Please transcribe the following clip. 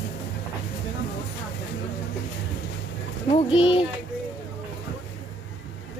Mugi.